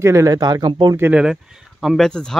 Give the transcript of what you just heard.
केलेलं आहे, तार कंपाऊंड केलेलं आहे. आंब्याचं झाड.